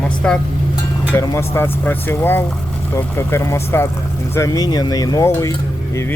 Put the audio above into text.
Термостат спрацював, тобто термостат замінений, новий, і він.